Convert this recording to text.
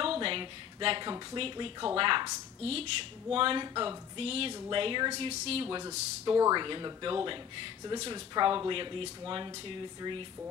Building that completely collapsed. Each one of these layers you see was a story in the building. So this was probably at least 1, 2, 3, 4,